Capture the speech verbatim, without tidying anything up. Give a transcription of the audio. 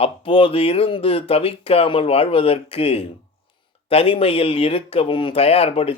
அப்போது இருந்து தவிக்காமல் வாழ்வதற்கு தனிமையில் இருக்கவும் தயார்படுத்தி.